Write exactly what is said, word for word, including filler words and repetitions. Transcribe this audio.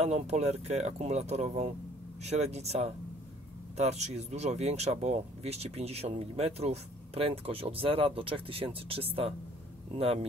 Polerkę akumulatorową. Średnica tarczy jest dużo większa, bo dwieście pięćdziesiąt milimetrów, prędkość od zera do trzech tysięcy trzystu na minutę.